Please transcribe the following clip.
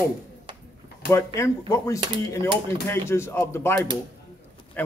But in what we see in the opening pages of the Bible, and